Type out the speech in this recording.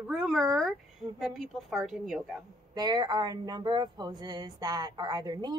Rumor that people fart in yoga. There are a number of poses that are either named